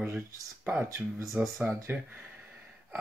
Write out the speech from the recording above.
Położyć spać w zasadzie.